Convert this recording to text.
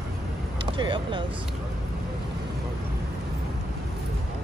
Cherry, open those.